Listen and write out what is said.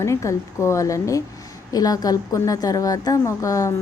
కలుపుకోవాలండి. ఇలా కలుపుకున్న తర్వాత ఒక.